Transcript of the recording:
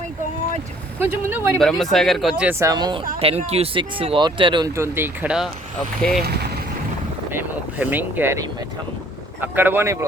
కొంచెం ముందు. బ్రహ్మసాగర్కి వచ్చేసాము. 10 cusecs water ఉంటుంది ఇక్కడ. ఓకే, మేము బ్రహ్మంగారి మఠం అక్కడ పోనీ బ్రో.